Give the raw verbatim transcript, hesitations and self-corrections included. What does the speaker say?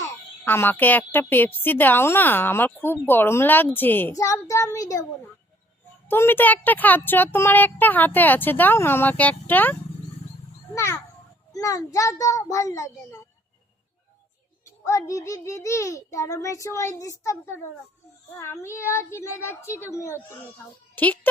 আমাকে একটা পেপসি দাও না, আমার খুব গরম লাগছে। যাও তো, আমি দেবো না। তুমি তো একটা খাচ্ছ আর তোমার একটা হাতে আছে, দাও না আমাকে একটা। না না, যাও তো, ভালো লাগে না। ও দিদি দিদি, গরমের সময় ডিস্টার্ব করো না। আমিও কিনে যাচ্ছি, তুমিও কিনে খাও। ঠিক তো।